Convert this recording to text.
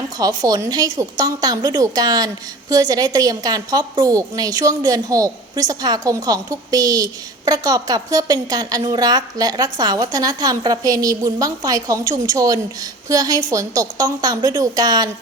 ขอฝนให้ถูกต้องตามฤดูกาลเพื่อจะได้เตรียมการเพาะปลูกในช่วงเดือน 6 พฤษภาคมของทุกปี ประกอบกับเพื่อเป็นการอนุรักษ์และรักษาวัฒนธรรมประเพณีบุญบั้งไฟของชุมชน เพื่อให้ฝนตกต้องตามฤดูกาล